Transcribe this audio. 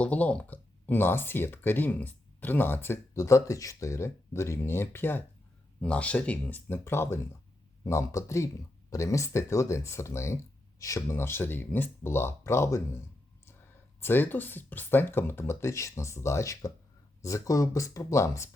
Головоломка. У нас є така рівність. 13 додати 4 дорівнює 5. Наша рівність неправильна. Нам потрібно перемістити один сірник, щоб наша рівність була правильною. Це є досить простенька математична задачка, з якою без проблем.